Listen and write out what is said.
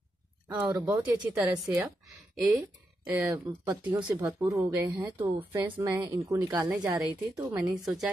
और बहुत ही अच्छी तरह से अब ये पत्तियों से भरपूर हो गए हैं। तो फ्रेंड्स, मैं इनको निकालने जा रही थी तो मैंने सोचा।